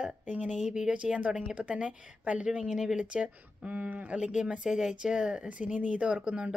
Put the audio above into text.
ഇങ്ങനെ ഈ വീഡിയോ ചെയ്യാൻ തുടങ്ങിയപ്പോൾ തന്നെ പലരും ഇങ്ങനെ വിളിച്ച് അല്ലെങ്കിൽ മെസ്സേജ് അയച്ച്, സിനി നീ ഇത് ഓർക്കുന്നുണ്ടോ?